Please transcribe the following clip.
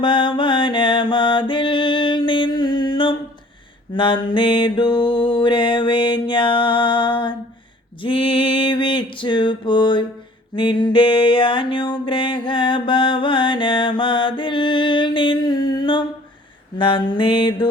ഭവനമതിൽ നിന്നും നന്ദി ദൂരവേ ഞാൻ ജീവിച്ചു പോയി. നിന്റെ അനുഗ്രഹ ഭവനമതിൽ നിന്നും നന്ദി.